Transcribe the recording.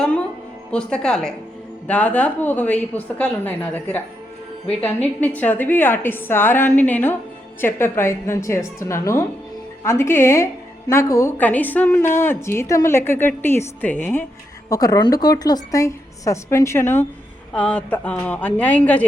పుస్తకాలే. దాదాపు ఒక 1000 పుస్తకాలు ఉన్నాయి నా దగ్గర. వీటన్నిటిని చదివి వాటి సారాన్ని నేను చెప్పే ప్రయత్నం చేస్తున్నాను. అందుకే నాకు కనీసం నా జీతం లెక్కగట్టి ఇస్తే ఒక 2 కోట్లు వస్తాయి. సస్పెన్షను అన్యాయంగా.